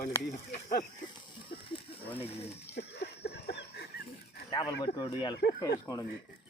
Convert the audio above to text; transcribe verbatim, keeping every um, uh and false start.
చేపలు పట్టోడు ఇలా కుక్క వేసుకోవడం చెప్పి.